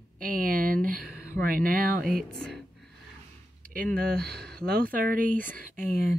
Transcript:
And right now it's in the low 30s and